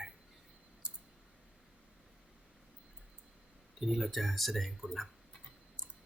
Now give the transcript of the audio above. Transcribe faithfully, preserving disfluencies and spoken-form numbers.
ทีนี้เราจะแสดงผลลัพธ์